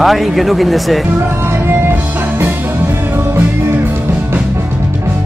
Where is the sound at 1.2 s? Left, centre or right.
Right.